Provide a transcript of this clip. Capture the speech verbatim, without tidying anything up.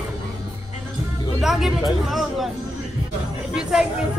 Well, don't get me too long. Like, if you take me.